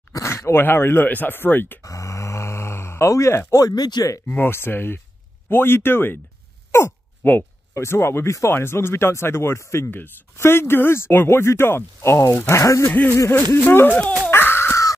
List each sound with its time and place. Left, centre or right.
0.1 s speech: left
1.8 s a sound: left
3.6 s speech: left
4.3 s speech: left
7.2 s speech: left
7.7 s speech: left
9.8 s speech: left
12.9 s speech: left
14.3 s wail: left